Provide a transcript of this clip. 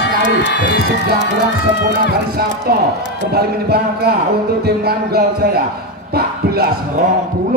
Sekali risik yang kurang sempurna dari Sabto kembali menyumbang angka untuk tim Manunggal Jaya 14-20.